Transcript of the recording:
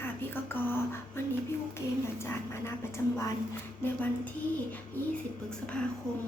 ค่ะพี่กกวันนี้พี่อูเกมอยากจะอ่านมานาประจำวัน ในวันที่ 20 พฤษภาคม